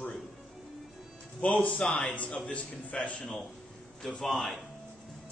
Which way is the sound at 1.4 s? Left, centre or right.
Left.